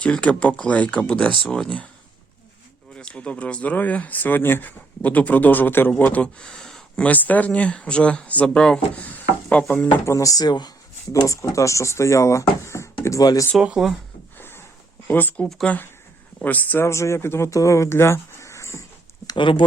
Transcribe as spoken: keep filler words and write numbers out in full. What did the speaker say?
Тільки поклейка буде сьогодні. Товариство, доброго здоров'я. Сьогодні буду продовжувати роботу в майстерні. Вже забрав, папа мені поносив доску, та, що стояла в підвалі, сохла. Ось кубка. Ось це вже я підготував для роботи.